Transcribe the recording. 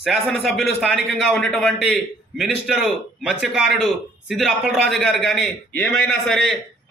శాసనసభ్యులు స్థానికంగా ఉన్నటువంటి మినిస్టరు మత్స్యకారుడు సీదిరి అప్పలరాజు గారు కానీ ఏమైనా సరే.